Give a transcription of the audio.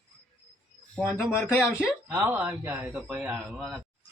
500 મરખાઈ આવશે. આવો, આવી જાય તો પછી આવવાના.